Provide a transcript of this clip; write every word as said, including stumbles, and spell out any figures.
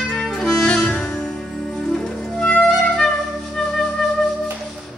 (no speech)